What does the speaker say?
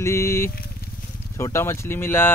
छोटा मछली मिला।